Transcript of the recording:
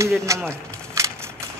Number.